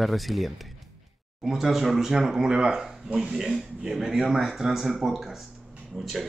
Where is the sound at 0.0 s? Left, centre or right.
Centre.